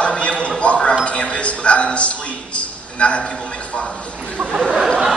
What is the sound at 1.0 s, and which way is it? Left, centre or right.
A man's voice, left.